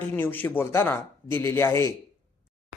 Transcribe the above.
न्यूजशी बोलताना दिलेली आहे.